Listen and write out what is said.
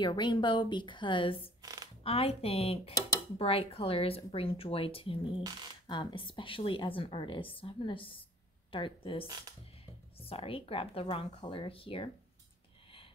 A rainbow because I think bright colors bring joy to me, especially as an artist. So I'm going to start this, sorry, grab the wrong color here.